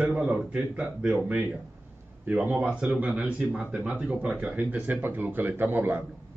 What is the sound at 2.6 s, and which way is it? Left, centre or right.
A man's voice, centre.